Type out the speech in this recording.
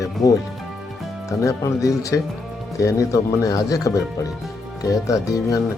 બોલ, તને પણ દિલ છે? તેની તો મને આજે ખબર પડી, કહેતા દિવ્યાન.